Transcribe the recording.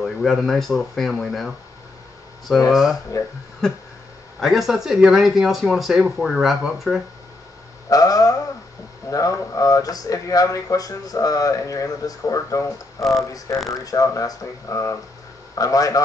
We got a nice little family now. So, yes, yeah. I guess that's it. Do you have anything else you want to say before we wrap up, Trey? No. Just if you have any questions and you're in the Discord, don't be scared to reach out and ask me. I might not.